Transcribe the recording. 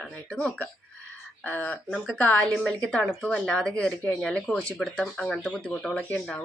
ആയിട്ട് നോക്കുക. നമുക്ക് കാലുമ്മലേക്ക് തണുപ്പ് വല്ലാതെ കയറി കഴിഞ്ഞാൽ കോച്ചിപ്പിടുത്തം അങ്ങനത്തെ ബുദ്ധിമുട്ടുകളൊക്കെ ഉണ്ടാവും.